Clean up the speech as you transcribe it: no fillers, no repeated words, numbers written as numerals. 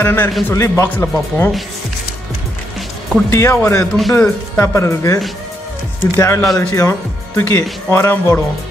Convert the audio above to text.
என்ன இருக்குன்னு சொல்லி பாக்ஸில் பார்ப்போம். குட்டியாக ஒரு துண்டு பேப்பர் இருக்குது. இது தேவையில்லாத விஷயம், தூக்கி ஓரம் போடுவோம்.